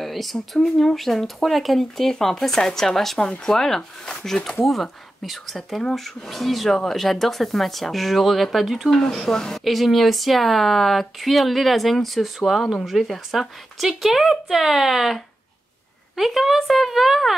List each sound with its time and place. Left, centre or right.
0.0 s speech: centre
3.2 s speech: centre
3.5 s speech: centre
9.1 s speech: centre